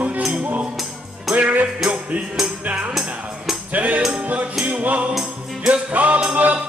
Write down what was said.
What you want. Well, if you're feeling down and out, tell him what you want. Just call him up.